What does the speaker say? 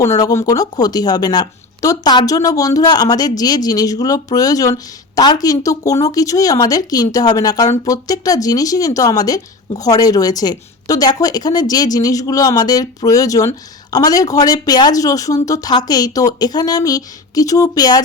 কোনো রকম কোনো ক্ষতি হবে না। তো তার জন্য বন্ধুরা আমাদের যে জিনিসগুলো প্রয়োজন তার কিন্তু কোনো কিছুই আমাদের কিনতে হবে না, কারণ প্রত্যেকটা জিনিসই কিন্তু আমাদের ঘরে রয়েছে। তো দেখো এখানে যে জিনিসগুলো আমাদের প্রয়োজন, আমাদের ঘরে পেঁয়াজ রসুন তো থাকেই। তো এখানে আমি কিছু পেঁয়াজ